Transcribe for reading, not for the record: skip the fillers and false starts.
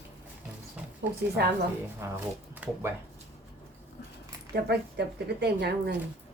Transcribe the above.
หนึ่งสอง 643บ่ สี่ห้าหกหกใบ จะไปเต็งหยังหนึ่ง